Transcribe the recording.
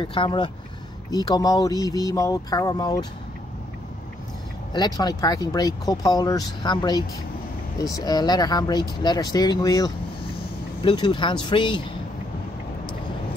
Camera, eco mode, EV mode, power mode, electronic parking brake, cup holders, handbrake is leather handbrake, leather steering wheel, Bluetooth hands-free.